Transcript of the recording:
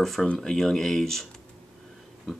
From a young age. We